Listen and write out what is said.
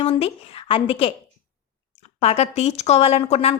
ఉంది. అందుకే పగ తీర్చుకోవాలనుకున్నాను.